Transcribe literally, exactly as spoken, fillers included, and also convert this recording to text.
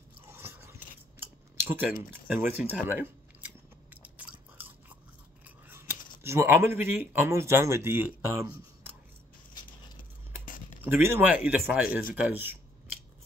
Cooking and wasting time, right? So we're almost really almost done with the um. The reason why I eat the fry is because.